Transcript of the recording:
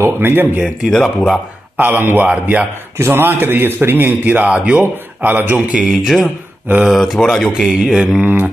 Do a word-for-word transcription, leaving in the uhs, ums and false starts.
Negli ambienti della pura avanguardia. Ci sono anche degli esperimenti radio alla John Cage, eh, tipo Radio Cage, ehm,